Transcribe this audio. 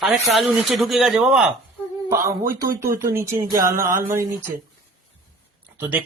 আরেকটা আলু নিচে ঢুকে গেছে বাবা, ওই তো ওই তো ওই তো নিচে নিচে আলমারির নিচে। তো।